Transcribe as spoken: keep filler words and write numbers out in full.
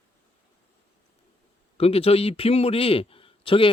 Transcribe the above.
그러니까 저 이 빗물이 저게.